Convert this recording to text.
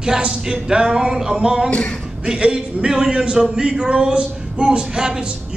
Cast it down among the 8 millions of Negroes whose habits